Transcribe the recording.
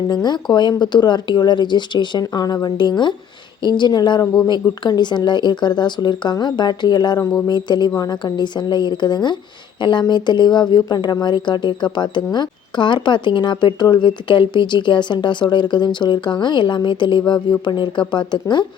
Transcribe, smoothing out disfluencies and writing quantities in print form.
2ங்க. Coimbatore ஆர்டிஓவில் registration ஆன வண்டிங்க. Engine எல்லாம் ரொம்பவுமே குட் கண்டிஷனில் இருக்கிறதா சொல்லியிருக்காங்க. பேட்ரி எல்லாம் ரொம்பவுமே தெளிவான கண்டிஷனில் இருக்குதுங்க. எல்லாமே தெளிவாக வியூ பண்ணுற மாதிரி காட்டியிருக்க பார்த்துங்க. கார் பார்த்தீங்கன்னா petrol with LPG case அண்டாஸோடு இருக்குதுன்னு சொல்லியிருக்காங்க. எல்லாமே தெளிவாக வியூ பண்ணியிருக்க பார்த்துக்குங்க.